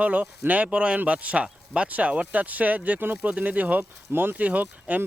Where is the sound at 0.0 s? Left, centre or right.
Right.